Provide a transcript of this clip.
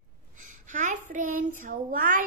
Hi friends, how are